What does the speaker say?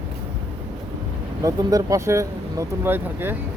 নতুনদের পাশে নতুনরাই থাকে।